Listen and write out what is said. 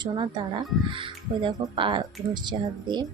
না তারা। ওই দেখো পা ঘষছে হাত দিয়ে।